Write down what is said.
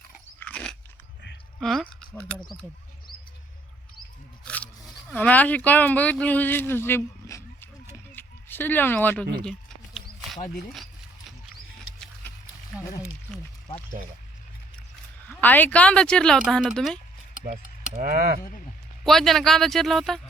हं? आम्ही अशी काय बघितली होती, ती शिजल्याने वाटत होती. पाच दिले. आई, कांदा चिरला होता हा ना तुम्ही? बस हा. कोणत्यानं कांदा चिरला होता?